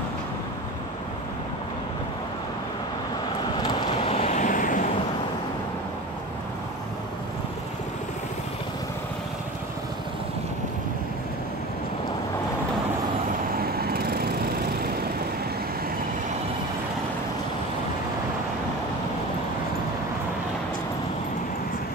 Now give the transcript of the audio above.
(no speech)